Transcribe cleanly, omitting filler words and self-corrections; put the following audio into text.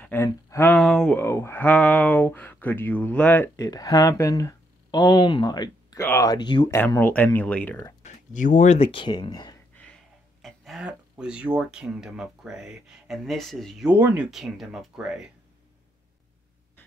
And how, oh how, could you let it happen? Oh my god, you Emerl emulator. You're the king. And that was your kingdom of gray, and this is your new kingdom of gray.